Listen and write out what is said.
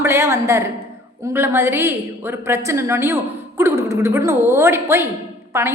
ஆம்பளையாக வந்தார். உங்களை மாதிரி ஒரு பிரச்சனைனோனையும் குடு குடு குடு குடு குடுன்னு ஓடி போய் பணம்.